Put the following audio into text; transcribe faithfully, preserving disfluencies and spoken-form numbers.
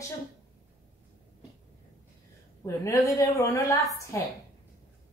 We're nearly there, we're on our last ten.